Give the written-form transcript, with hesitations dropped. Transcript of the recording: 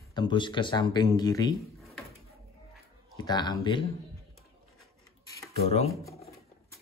Tembus ke samping kiri. Kita ambil, dorong.